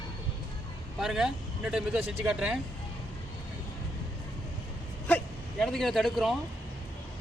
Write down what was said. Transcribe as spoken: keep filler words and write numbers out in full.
பாருங்க, இன்னொரு டைம் மெதுவாக செஞ்சு காட்டுறேன். இடது கையில தடுக்கிறோம்.